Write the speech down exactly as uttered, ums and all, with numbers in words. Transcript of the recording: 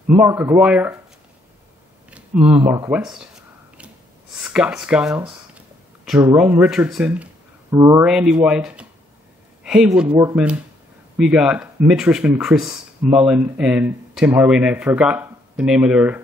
Mark Aguirre, Mark West, Scott Skiles, Jerome Richardson, Randy White, Haywoode Workman. We got Mitch Richmond, Chris Mullin, and Tim Hardaway, and I forgot the name of their